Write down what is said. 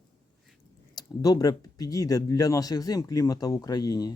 Добре підійде для наших зим, клімата в Україні.